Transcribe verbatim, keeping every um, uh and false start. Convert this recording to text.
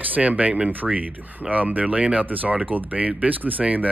Sam Bankman-Fried. Um, they're laying out this article basically saying that.